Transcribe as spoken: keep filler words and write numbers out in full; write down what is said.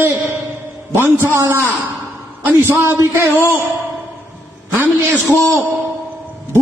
भन्छ होला, अनि स्वाभाविकै हो। हामीले यसको।